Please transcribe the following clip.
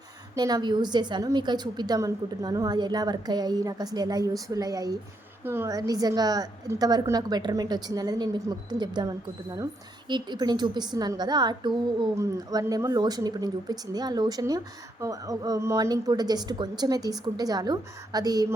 నేను అవి యూజ్ చేశాను. మీకు అవి చూపిద్దాం అనుకుంటున్నాను. అది ఎలా వర్క్ అయ్యాయి, నాకు అసలు ఎలా యూస్ఫుల్ అయ్యాయి, నిజంగా ఎంతవరకు నాకు బెటర్మెంట్ వచ్చింది అనేది నేను మీకు మొత్తం చెప్దాం అనుకుంటున్నాను. ఇప్పుడు నేను చూపిస్తున్నాను కదా, ఆ 2 1 ఏమో లోషన్ ఇప్పుడు నేను చూపించింది. ఆ లోషన్ని మార్నింగ్ పూట జస్ట్ కొంచెమే తీసుకుంటే చాలు, అది.